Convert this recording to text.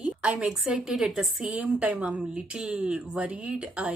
I'm excited, at the same time I'm little worried.